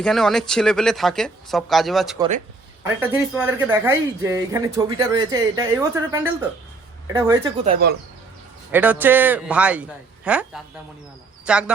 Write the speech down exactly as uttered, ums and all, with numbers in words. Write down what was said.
এখানে অনেক ছেলেপেলে থাকে, সব কাজ বাজ করে। আরেকটা জিনিস তোমাদেরকে দেখাই যে এখানে ছবিটা রয়েছে, এটা এই বছরের প্যান্ডেল তো, এটা হয়েছে কোথায় বল? এটা হচ্ছে ভাই, হ্যাঁ, চাকদা।